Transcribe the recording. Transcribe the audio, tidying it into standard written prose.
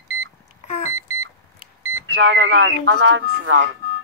Caralar, alarm sınav.